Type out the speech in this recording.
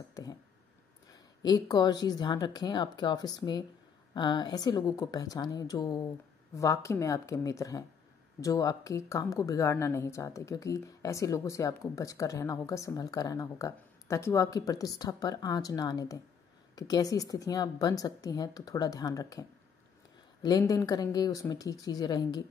सकते हैं। एक और चीज़ ध्यान रखें, आपके ऑफिस में ऐसे लोगों को पहचानें जो वाकई में आपके मित्र हैं, जो आपके काम को बिगाड़ना नहीं चाहते, क्योंकि ऐसे लोगों से आपको बचकर रहना होगा, संभल कर रहना होगा, ताकि वो आपकी प्रतिष्ठा पर आंच ना आने दें, क्योंकि ऐसी स्थितियां बन सकती हैं, तो थोड़ा ध्यान रखें। लेन देन करेंगे उसमें ठीक चीज़ें रहेंगी।